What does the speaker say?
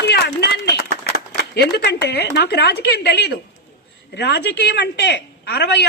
అజ్ఞాన్నే. ఎందుకంటే నాకు రాజకీయం తెలీదు. రాజకీయం అంటే 60.